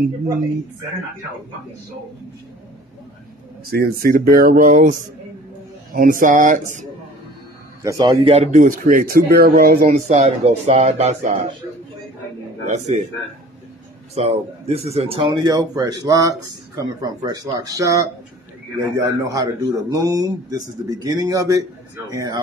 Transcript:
Better not tell a fucking soul. See the barrel rolls on the sides? That's all you got to do is create two barrel rolls on the side and go side by side. That's it. So this is Antonio Freshlocks coming from Fresh Locks Shop. Letting y'all know how to do the loom. This is the beginning of it. And I